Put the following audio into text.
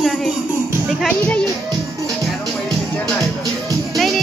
है, दिखाइएगा ये। नहीं।